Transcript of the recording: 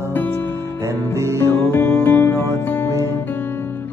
And the old north wind.